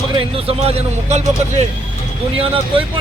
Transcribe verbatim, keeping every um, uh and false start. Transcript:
સમગ્ર હિન્દુ સમાજ એનો મુકાલબો કરશે. દુનિયાના કોઈ પણ.